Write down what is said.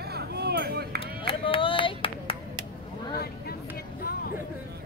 Attaboy.